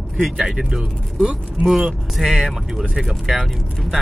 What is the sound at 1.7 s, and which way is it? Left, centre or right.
Speech, centre.